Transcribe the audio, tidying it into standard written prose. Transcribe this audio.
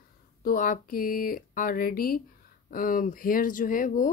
तो आपके already hair जो है वो।